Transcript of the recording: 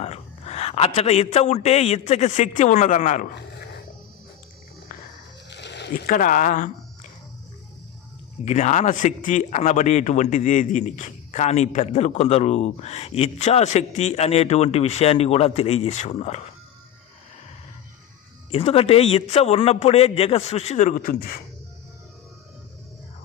అచ్చట ఇచ్చ ఉంటే ఇచ్చకి శక్తి ఉన్నదన్నారు. ఇక్కడ జ్ఞానశక్తి అనబడేటువంటిదే దీనికి. కానీ పెద్దలు కొందరు ఇచ్ఛాశక్తి అనేటువంటి విషయాన్ని కూడా తెలియజేసి ఉన్నారు. ఎందుకంటే ఇచ్చ ఉన్నప్పుడే జగత్ సృష్టి జరుగుతుంది.